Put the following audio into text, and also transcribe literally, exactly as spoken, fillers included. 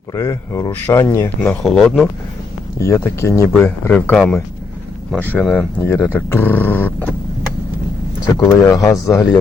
При рушанні на холодну є таке, ніби ривками. Машина їде так. Це коли я газ взагалі.